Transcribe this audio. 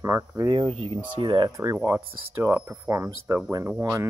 Mark videos, you can see that at 3 watts, it still outperforms the Wind1.